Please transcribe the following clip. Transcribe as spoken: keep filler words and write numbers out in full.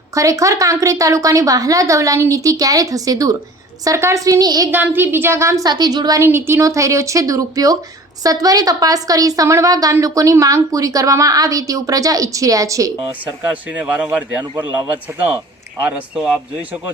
ખરેખર કાંકરેજ તાલુકાની વાહલા દવલાની નીતિ ક્યારે થશે દૂર? સરકારશ્રીની એક ગામથી બીજા ગામ સાથે જોડવાની નીતિનો થઈ રહ્યો છે દુરુપયોગ. સત્વરે તપાસ કરી સમણવા ગામ લોકોની માંગ પૂરી કરવામાં આવે તેવું પ્રજા ઈચ્છી રહ્યા છે. અ, સરકારશ્રીને વારંવાર ધ્યાન ઉપર લાવવા છતાં આ રસ્તો આપ જોઈ શકો.